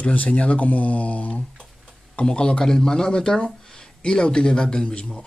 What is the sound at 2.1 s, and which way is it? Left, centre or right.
A man's voice, centre.